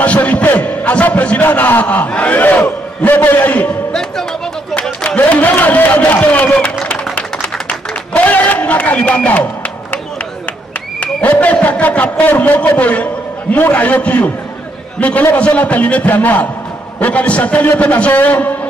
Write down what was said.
Majorité aza président na yo, boya ye. Boya ye, bimaka libanda o obeta kaka bor moko boye, mur ayoki yo. Mikolo bazolata lunettes ya noir, okanisa tali yo te nazo.